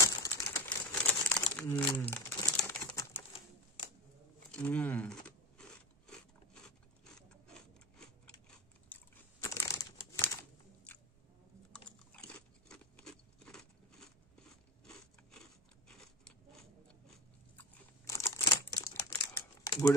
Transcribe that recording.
Good.